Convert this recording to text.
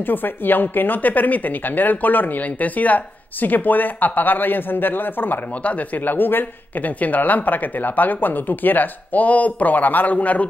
Enchufe y aunque no te permite ni cambiar el color ni la intensidad, sí que puedes apagarla y encenderla de forma remota, decirle a Google que te encienda la lámpara, que te la apague cuando tú quieras, o programar alguna rutina.